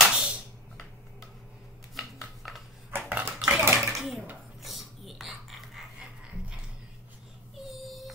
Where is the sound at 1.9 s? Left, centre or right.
Centre.